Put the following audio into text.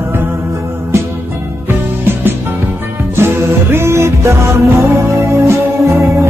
Ceritamu.